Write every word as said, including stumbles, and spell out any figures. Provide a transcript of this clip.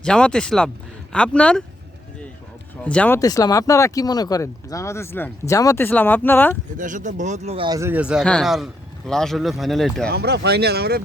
জামাত ইসলাম। আপনার? জামাত ইসলাম। আপনারা কি মনে করেন? জামাত ইসলাম। জামাত ইসলাম। আপনারা? এদেশে তো বহুত লোক আছে গেছে, এখন আর লাশ হলো ফাইনাল এটা। আমরা ফাইনাল, আমরা।